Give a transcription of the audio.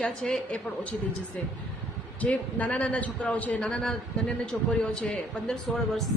છે એ પણ ઓછી થઈ જશે. જે નાના નાના છોકરાઓ છે, નાના નાના નાની નાની છોકરીઓ છે, 15-16 વર્ષ.